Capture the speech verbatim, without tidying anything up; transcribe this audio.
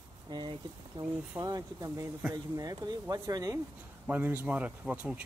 É, que, que é um fã aqui também do Freddie Mercury. What's your name? My name is Marek Vaculčík.